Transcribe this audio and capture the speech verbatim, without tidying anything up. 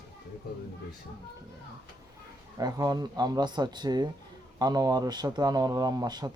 কতদিন কইছে? এখন আমরা চাচ্ছি আনোয়ারের সাথে, আনোয়ারের আম্মার সাথে।